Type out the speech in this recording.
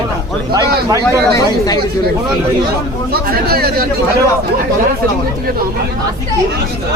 সব সেট হয়ে গেছে।